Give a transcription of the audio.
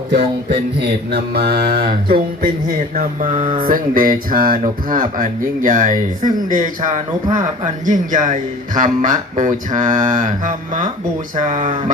จงเป็นเหตุนำมา จงเป็นเหตุนำมา ซึ่งเดชานุภาพอันยิ่งใหญ่ ซึ่งเดชานุภาพอันยิ่งใหญ่ ธรรมบูชา ธรรมบูชา